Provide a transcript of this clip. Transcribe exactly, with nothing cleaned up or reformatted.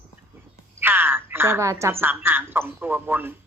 ค่ะค่ะ แต่ว่าจับ มีสามหางสองตัวบน